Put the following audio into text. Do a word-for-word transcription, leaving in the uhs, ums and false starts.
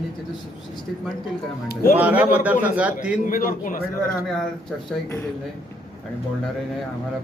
तिथे शिस्तीत मांडतील काय म्हणतात. माढा कोण उमेदवार कोण असणार आहे? मतदारसंघात तीन उमेदवार कोण असणार? उमेदवार आम्ही आज चर्चाही केलेली नाही आणि बोलणारही नाही आम्हाला.